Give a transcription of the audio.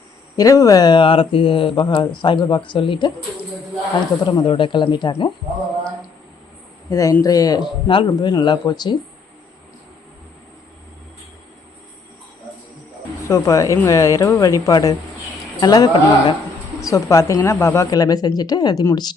இரவு ஆரத்தி சாய்பாபாவுக்கு சொல்லிவிட்டு அதுக்கப்புறம் அதோட கிளம்பிட்டாங்க. இதை இன்றைய நாள் ரொம்பவே நல்லா போச்சு. ஸோ இப்போ இவங்க இரவு வழிபாடு நல்லாவே பண்ணுவாங்க. ஸோ இப்போ பார்த்தீங்கன்னா பாபாவுக்கு எல்லாமே செஞ்சுட்டு அதை முடிச்சுட்டு.